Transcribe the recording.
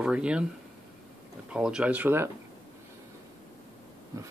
Over again. I apologize for that. If